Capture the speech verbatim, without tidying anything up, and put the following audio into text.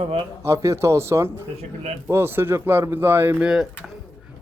Afiyet olsun. Teşekkürler. Bu sucuklar müdaimi.